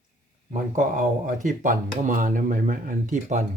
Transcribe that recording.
มันก็เอาตี้ปั่นเข้ามานะ หันก่อ อันตี้ปั่น